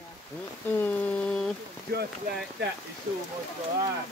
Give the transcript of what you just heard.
Just like that, the show must go on.